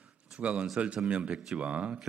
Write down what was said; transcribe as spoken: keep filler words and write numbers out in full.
추가 건설 전면 백지화.